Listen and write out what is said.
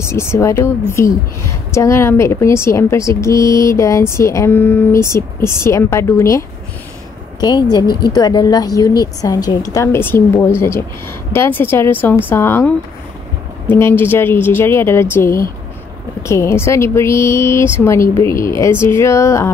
Isi padu V. Jangan ambil dia punya cm persegi dan cm isi, cm padu ni eh. Okay, jadi itu adalah unit saja. Kita ambil simbol saja. Dan secara songsang dengan jejari. Jejari adalah J. Okay, so diberi, semua diberi. As usual.